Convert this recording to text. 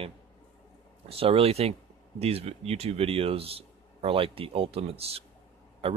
So I really think these YouTube videos are like the ultimate. I